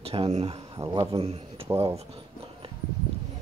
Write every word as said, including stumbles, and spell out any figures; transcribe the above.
ten, eleven, twelve.